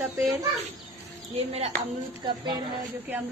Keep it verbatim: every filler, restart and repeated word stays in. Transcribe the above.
का पेड़, ये मेरा अमरूद का पेड़ है जो कि अमरूद।